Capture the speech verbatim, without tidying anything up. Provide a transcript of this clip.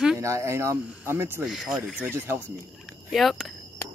And I and I'm I'm mentally retarded, so it just helps me. Yep.